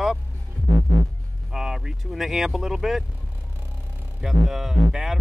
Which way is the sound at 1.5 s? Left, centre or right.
Centre.